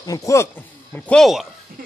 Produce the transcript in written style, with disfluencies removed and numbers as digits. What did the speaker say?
มันเควกมันเควอ่ะ